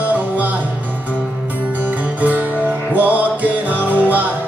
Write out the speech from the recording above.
On a wire, walking on a wire.